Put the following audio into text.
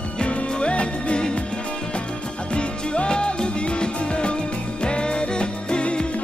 You and me, I teach you all you need to know. Let it be.